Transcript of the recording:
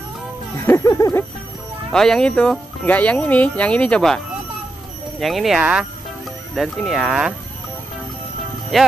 Oh, yang itu. Enggak yang ini, yang ini coba. Yang ini ya. Dari sini ya. Ya.